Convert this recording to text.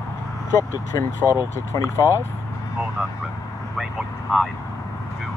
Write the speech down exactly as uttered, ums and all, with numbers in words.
Drop the trim throttle to twenty-five. four hundred. Waypoint five. Two.